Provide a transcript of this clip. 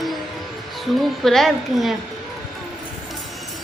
சூப்பராக இருக்குங்க.